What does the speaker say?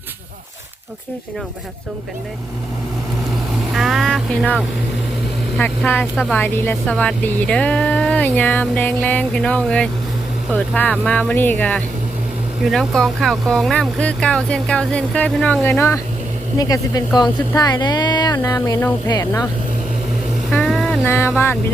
โอเคพี่น้องไปรับชมกันเลย พี่น้อง ทักทายสบายดีและสวัสดีเด้อยามแดงแรงพี่น้องเอ้ยเปิดภาพมาเมื่อนี้ก็ อยู่น้ำกองข้าวกองน้ำคือเก่าเส้นเก่าเส้นเคยพี่น้องเลยเนาะ นี่ก็สิเป็นกองสุดท้ายแล้วนาเมน้องแผนเนาะ หน้าบ้านพี่